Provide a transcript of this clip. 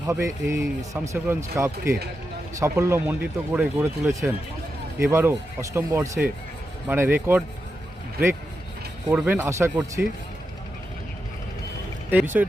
ভাবে এই সামশেরগঞ্জ কাপকে সাফল্যমণ্ডিত করে গড়ে তুলেছেন, এবারও অষ্টম বর্ষে মানে রেকর্ড ব্রেক করবেন আশা করছি। এই বিষয়টা।